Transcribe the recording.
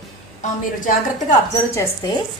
మీరు జాగ్రత్తగా అబ్జర్వ్ చేస్తే.